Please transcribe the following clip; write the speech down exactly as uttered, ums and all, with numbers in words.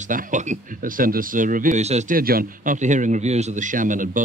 That one has sent us a review. He says, Dear John, after hearing reviews of the Shaman at